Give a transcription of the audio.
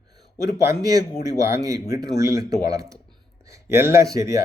ഒരു പന്നിയെ കൂടി വാങ്ങി വീട്ടിനുള്ളിലിട്ട് വളർത്തും. എല്ലാം ശരിയാകും.